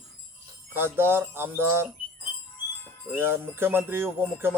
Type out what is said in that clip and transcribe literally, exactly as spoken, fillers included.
खासदार, आमदार, या मुख्यमंत्री, उपमुख्यमंत्री.